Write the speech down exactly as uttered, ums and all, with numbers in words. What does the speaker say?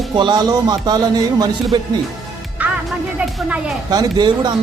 కులాలు మతాలు అనేవి మనుషులు పెట్టినాయి. ఆ మనుషులు పెట్టుకున్నాయే. కానీ దేవుడు.